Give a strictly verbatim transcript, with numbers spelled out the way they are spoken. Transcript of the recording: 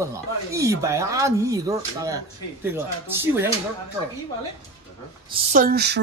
了，一百阿尼一根，大概这个七块钱一根，这儿三十。